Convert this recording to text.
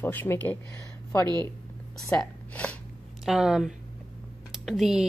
Schmincke 48 set. The